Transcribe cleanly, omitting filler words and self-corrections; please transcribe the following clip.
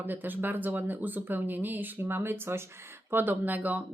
Też bardzo ładne uzupełnienie, jeśli mamy coś podobnego.